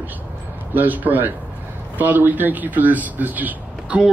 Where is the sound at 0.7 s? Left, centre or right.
Right.